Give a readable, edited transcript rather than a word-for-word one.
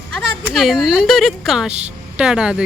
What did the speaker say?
എന്തൊരു കഷ്ടടാ അത്.